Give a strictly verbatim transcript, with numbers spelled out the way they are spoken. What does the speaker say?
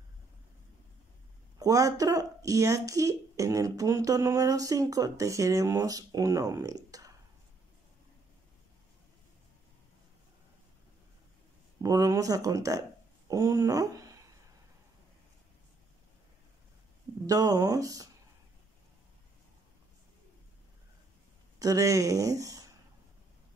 cuatro y aquí en el punto número cinco tejeremos un aumento. Volvemos a contar uno, dos, tres,